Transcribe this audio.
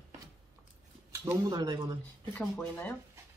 너무 달다 이거는. 이렇게 하면 보이나요?